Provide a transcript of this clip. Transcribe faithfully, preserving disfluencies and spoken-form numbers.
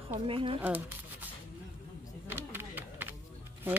Không mẹ hả? Ờ.